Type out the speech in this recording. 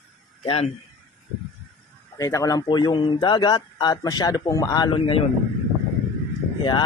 Yan. Pakita ko lang po yung dagat at masyado pong maalon ngayon. Yan.